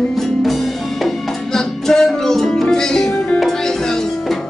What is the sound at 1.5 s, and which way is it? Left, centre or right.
Music, centre.